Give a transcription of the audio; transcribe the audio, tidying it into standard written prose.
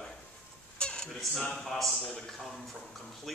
That it's not possible to come from completely